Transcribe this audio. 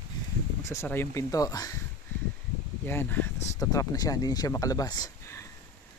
Magsasara yung pinto. Yan. Tapos tatrap na siya, hindi niya siya makalabas.